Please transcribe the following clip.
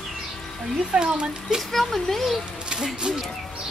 Are you filming? He's filming me.